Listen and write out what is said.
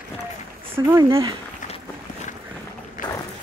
すごいね。